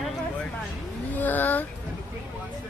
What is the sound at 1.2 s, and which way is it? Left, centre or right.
Speech, left.